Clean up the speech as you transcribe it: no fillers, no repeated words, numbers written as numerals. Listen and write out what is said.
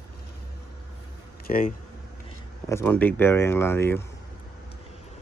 Okay, that's one big berry ang lari.